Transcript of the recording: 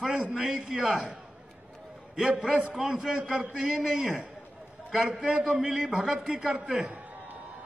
नहीं किया है। ये प्रेस कॉन्फ्रेंस करते ही नहीं है, करते हैं तो मिली भगत की करते हैं।